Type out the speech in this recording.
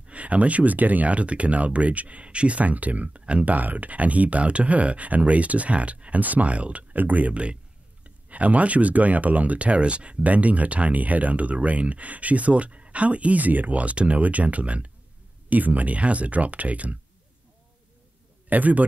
And when she was getting out of the canal bridge, she thanked him and bowed, and he bowed to her and raised his hat and smiled agreeably. And while she was going up along the terrace, bending her tiny head under the rain, she thought how easy it was to know a gentleman, even when he has a drop taken. Everybody.